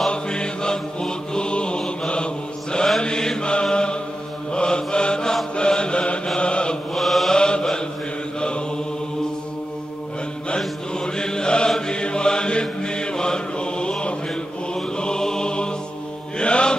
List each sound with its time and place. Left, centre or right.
0.1 s mantra: left
3.7 s chant: left
4.5 s mantra: left
6.9 s chant: centre
7.3 s mantra: left
11.1 s mantra: centre